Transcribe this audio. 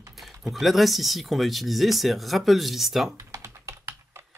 Donc l'adresse ici qu'on va utiliser, c'est Rapples Vista.